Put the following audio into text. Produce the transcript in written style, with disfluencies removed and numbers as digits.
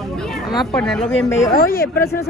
Vamos a ponerlo bien bello. Oye, pero si nos